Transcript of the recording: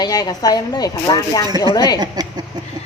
ใหญ่ก็ใส่มันเลยข้างล่างอย่างเดียวเลย